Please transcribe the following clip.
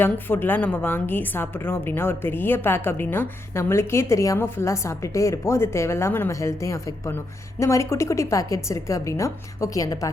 Junk ஃபுட்லாம் நம்ம வாங்கி சாப்பிட்றோம் அப்படின்னா, ஒரு பெரிய பேக் அப்படின்னா நம்மளுக்கே தெரியாமல் ஃபுல்லாக சாப்பிட்டுட்டே இருப்போம். அது தேவையில்லாமல் நம்ம ஹெல்த்தையும் அஃபெக்ட் பண்ணும். இந்த மாதிரி குட்டி குட்டி பேக்கெட்ஸ் இருக்குது அப்படின்னா ஓகே, அந்த.